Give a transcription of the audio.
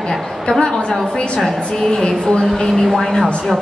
嘅。咁咧我就非常之喜歡 Amy Winehouse 呢個。